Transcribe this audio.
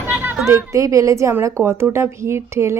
দেখতেই পেলে যে আমরা কতটা ভিড় ঠেলে।